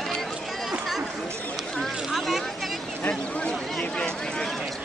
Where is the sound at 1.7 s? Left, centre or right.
Centre.